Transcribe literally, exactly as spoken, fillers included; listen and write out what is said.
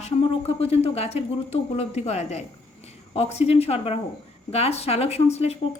ভারসাম্য রক্ষা পর্যন্ত গাছের গুরুত্ব উপলব্ধি করা যায়। অক্সিজেন সরবরাহ। গাছ সালোক সংশ্লেষ।